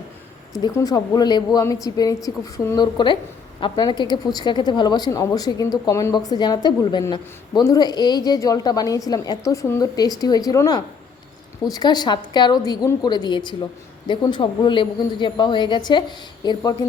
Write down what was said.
দেখুন সবগুলো লেবু আমি চিপে নিচ্ছি খুব সুন্দর করে। আপনারা কে কে ফুচকা খেতে ভালোবাসেন অবশ্যই কিন্তু কমেন্ট বক্সে জানাতে ভুলবেন না। বন্ধুরা, এই যে জলটা বানিয়েছিলাম এত সুন্দর টেস্টি হয়েছিল না, ফুচকার স্বাদকে আরও দ্বিগুণ করে দিয়েছিল। দেখুন সবগুলো লেবু কিন্তু চেপা হয়ে গেছে। এরপর কিন্তু